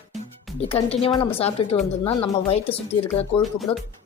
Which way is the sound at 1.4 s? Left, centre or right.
Centre.